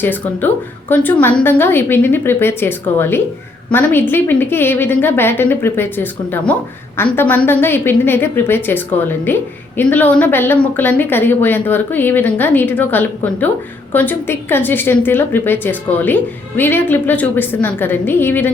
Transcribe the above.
చేసుకుంటూ కొంచెం మందంగా ఈ పిండిని ప్రిపేర్ చేసుకోవాలి. మనం ఇడ్లీ పిండికి ఏ విధంగా బ్యాటర్ని ప్రిపేర్ చేసుకుంటామో అంత మందంగా ఈ పిండిని అయితే ప్రిపేర్ చేసుకోవాలండి. ఇందులో ఉన్న బెల్లం ముక్కలన్నీ కరిగిపోయేంత వరకు ఈ విధంగా నీటితో కలుపుకుంటూ కొంచెం థిక్ కన్సిస్టెన్సీలో ప్రిపేర్ చేసుకోవాలి. వీడియో క్లిప్లో చూపిస్తున్నాను కదండి, ఈ విధంగా.